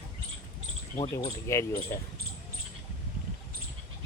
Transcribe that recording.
મોટી મોટી કેરીઓ છે.